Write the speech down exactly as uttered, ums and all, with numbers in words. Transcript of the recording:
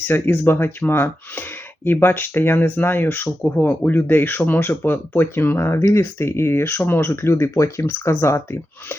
Із багатьма. І бачите, я не знаю, що у кого у людей, що може потім вилізти і що можуть люди потім сказати.